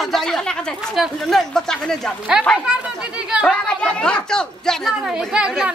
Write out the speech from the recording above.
जाइए। नहीं बच्चा के नहीं जा। ए पकड़ दो दीदी के। हां चल जा। बैग।